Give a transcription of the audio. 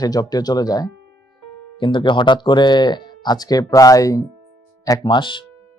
সেই জবটিও চলে যায়। কিন্তু কি হঠাৎ করে আজকে প্রায় এক মাস।